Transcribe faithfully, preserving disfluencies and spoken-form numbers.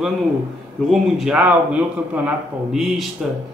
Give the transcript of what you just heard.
Jogando, jogou Mundial, ganhou o Campeonato Paulista.